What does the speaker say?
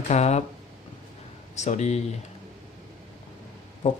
ครับ สวัสดี พบ